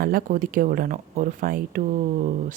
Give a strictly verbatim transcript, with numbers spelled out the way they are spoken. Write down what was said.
நல்லா கொதிக்க விடணும். ஒரு ஃபைவ் டு.